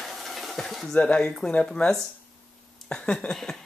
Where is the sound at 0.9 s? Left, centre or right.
Centre.